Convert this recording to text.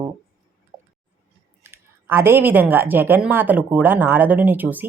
అదేవిధంగా జగన్మాతలు కూడా నారదుడిని చూసి.